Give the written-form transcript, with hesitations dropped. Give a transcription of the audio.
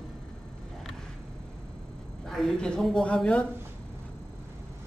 딱 이렇게 성공하면.